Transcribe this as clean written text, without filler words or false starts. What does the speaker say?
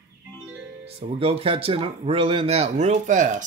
So we'll go catch and reel in that real fast.